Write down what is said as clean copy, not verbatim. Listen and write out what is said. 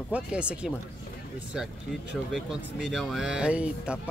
Quanto que é esse aqui, mano? Esse aqui, deixa eu ver quantos milhão é. Eita,